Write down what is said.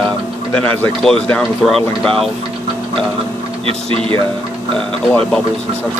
And then as I closed down the throttling valve, you'd see a lot of bubbles and stuff.